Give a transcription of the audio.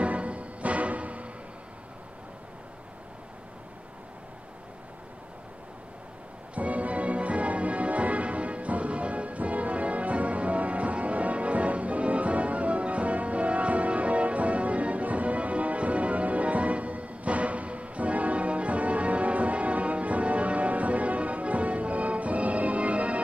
(no speech)